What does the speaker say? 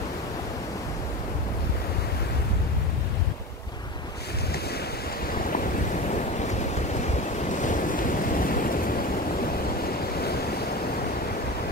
(no speech)